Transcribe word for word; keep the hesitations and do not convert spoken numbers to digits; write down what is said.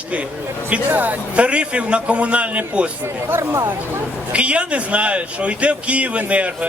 Від тарифів на комунальні послуги. Кияни знають, що йде в Київенерго.